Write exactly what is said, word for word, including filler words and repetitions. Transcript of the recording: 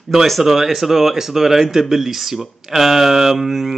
No, è stato, è stato, è stato veramente bellissimo. Ehm,